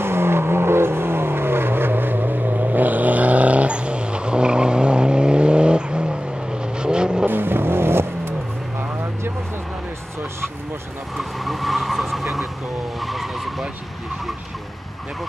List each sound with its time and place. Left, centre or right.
0.0 s vehicle: right
7.2 s vehicle: right
11.1 s vehicle: centre